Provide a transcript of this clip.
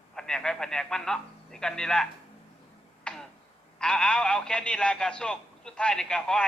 แผนกไปแผนกมันเนาะ ด้วยกันนี่ละ เอาแค่นี้ละ กะโชคสุดท้ายนี่ก็ขอให